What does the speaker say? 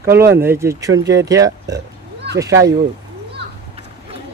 Có luôn này chỉ chuyên chế thế, sẽ sai rồi.